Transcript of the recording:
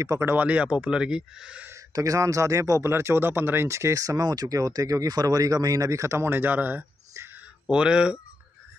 पकड़ वाली है पॉपुलर की। तो किसान साथियों, पॉपुलर 14-15 इंच के इस समय हो चुके होते हैं, क्योंकि फरवरी का महीना भी ख़त्म होने जा रहा है और।